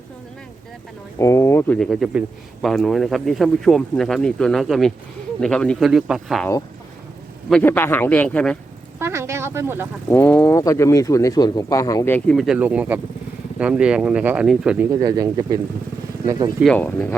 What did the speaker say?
ส่วนมากจะได้ปลาน้อย โอ้ส่วนใหญ่ก็จะเป็นปลาน้อยนะครับ นี่ท่านผู้ชมนะครับ นี่ตัวน้อยก็มีนะครับ อันนี้เขาเรียกปลาขาว ไม่ใช่ปลาหางแดงใช่ไหม ปลาหางแดงเอาไปหมดแล้วค่ะ โอ้ก็จะมีส่วนในส่วนของปลาหางแดงที่มันจะลงมากับ น้ำแดงนะครับ อันนี้ส่วนนี้ก็จะยังจะเป็น นักท่องเที่ยวนะครับ